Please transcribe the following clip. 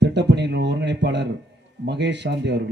திட்டப்பணியின் ஒருங்கிணைப்பாளர் மகேஷ் சாந்தி அவர்கள்.